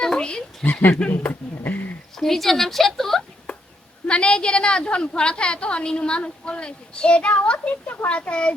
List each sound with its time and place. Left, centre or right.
0.0 s a sound: centre
0.6 s speech: left
2.1 s speech: centre
4.0 s a woman's voice: left